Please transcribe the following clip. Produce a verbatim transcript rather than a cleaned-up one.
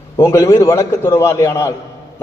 உங்கள் மீது வழக்கு தொடர்வார்களானால்.